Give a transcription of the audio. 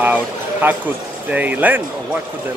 How could they learn or what could they